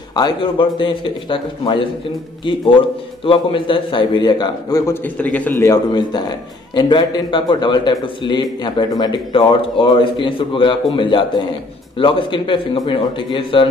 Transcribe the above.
आगे की ओर बढ़ते हैं इसके एक्स्ट्रा कस्टमाइजेशन की ओर, तो आपको मिलता है साइबेरिया का, जो कि कुछ इस तरीके से लेआउट में मिलता है। एंड्रॉइड 10 पे आपको double tap to sleep, यहाँ पे ऑटोमेटिक टॉर्च और स्क्रीन शूट वगैरह आपको मिल जाते हैं। लॉक स्क्रीन पे फिंगरप्रिंट ऑथेंटिकेशन,